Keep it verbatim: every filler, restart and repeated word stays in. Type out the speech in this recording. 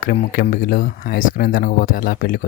Cream ముఖ్యం బిగులు. Ice cream తినకపోతే ఎలా పెళ్ళికి?